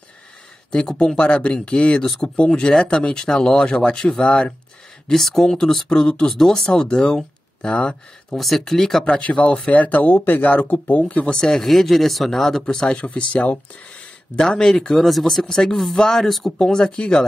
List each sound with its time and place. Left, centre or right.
0.7 s speech: left
8.3 s speech: centre
9.0 s speech: left
11.3 s speech: centre
12.8 s speech: left
14.6 s speech: centre
15.0 s speech: centre
16.5 s speech: centre